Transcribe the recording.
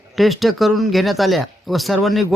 Taste करून घेण्यात आल्या व सर्वांनी.